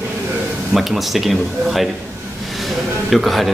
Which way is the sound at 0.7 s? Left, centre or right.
Centre.